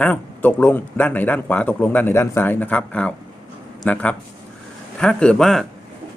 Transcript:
อ้าวตกลงด้านไหนด้านขวาตกลงด้านไหนด้านซ้ายนะครับอ้าว นะครับ ถ้าเกิดว่า